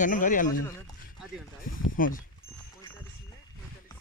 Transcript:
घन्टामा झरिहाल्नु। आधी घन्टा है। हजुर। 45 मिनट।